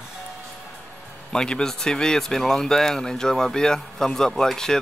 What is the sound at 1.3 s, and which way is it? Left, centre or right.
Speech, centre.